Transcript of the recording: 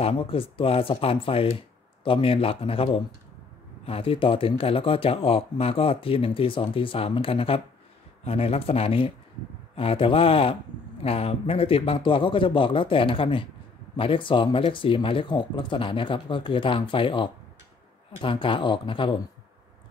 3ก็คือตัวสะพานไฟตัว main หลักนะครับผม ที่ต่อถึงกันแล้วก็จะออกมาก็ T1 T2 T3 เหมือนกันนะครับ ในลักษณะนี้ แต่ว่า magnetic บางตัวเขาก็จะบอกแล้วแต่นะครับนี่หมายเลข2หมายเลข4หมายเลข6ลักษณะนี้ครับก็คือทางไฟออก ทางขาออกนะครับผม